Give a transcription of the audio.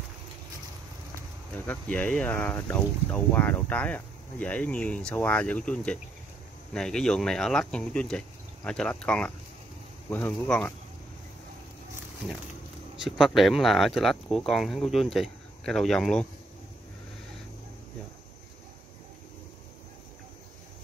Rất dễ đậu hoa đậu trái ạ. Nó dễ như sao hoa vậy của chú anh chị. Này cái vườn này ở Lách nha cô chú anh chị, ở Chợ Lách con ạ, quê hương của con ạ. Xuất phát điểm là ở Chợ Lách của con cô chú anh chị, cái đầu dòng luôn.